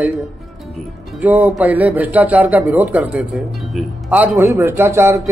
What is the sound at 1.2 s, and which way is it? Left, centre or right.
Speech, centre.